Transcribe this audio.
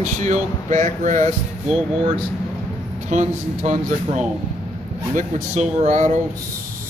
Shield, backrest, floorboards, tons and tons of chrome. Liquid Silverado.